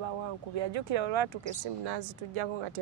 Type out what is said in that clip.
Wankubira, jjukira olwatuuka essimu n'azituggyako nga.